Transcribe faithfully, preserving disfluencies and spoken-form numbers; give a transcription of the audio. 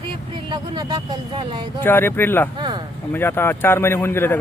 एप्रिलला गुन्हा दाखल झालाय दोन- चार एप्रिलला? हा. म्हणजे आता चार महिने होऊन गेले त्या.